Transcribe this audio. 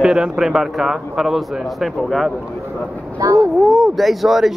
Esperando para embarcar para Los Angeles. Tá empolgado? Uhul, 10 horas.